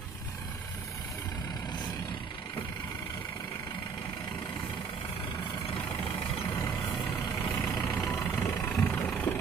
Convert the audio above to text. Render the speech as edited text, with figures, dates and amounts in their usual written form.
(no speech)